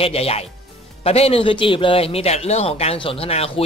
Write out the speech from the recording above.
ทใหญ่ๆ ประเภทหนึ่งคือจีบเลย มีแต่เรื่องของการสนทนาคุย